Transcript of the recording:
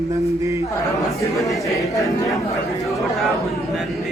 ఉందంది. పరమశివుని చైతన్యం ప్రతి చోట ఉందంది.